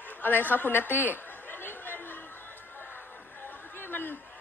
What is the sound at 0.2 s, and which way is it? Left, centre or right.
Chatter, left.